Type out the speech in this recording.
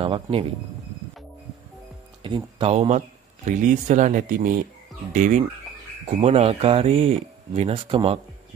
නෙවෙයි. ඉතින් තවමත් රිලීස් වෙලා නැති මේ ඩෙවින් කුමන ආකාරයේ වෙනස්කමක්.